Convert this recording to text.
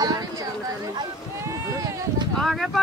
آ گئے۔